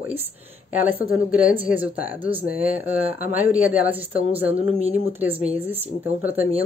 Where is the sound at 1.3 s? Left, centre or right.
Centre.